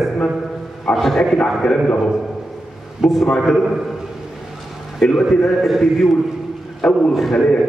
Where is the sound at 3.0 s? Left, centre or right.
Centre.